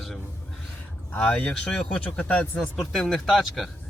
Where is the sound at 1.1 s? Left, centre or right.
Left.